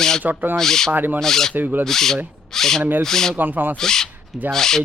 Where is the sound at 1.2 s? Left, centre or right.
Centre.